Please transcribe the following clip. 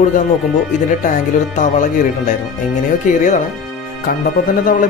കൊടുക്കാൻ നോക്കുമ്പോൾ ഇതിന്റെ ടാങ്കിലൊരു തവള കയറിയിട്ടുണ്ടായിരുന്നു. എങ്ങനെയോ കയറിയതാണ്. കണ്ടപ്പോൾ തന്നെ തവള.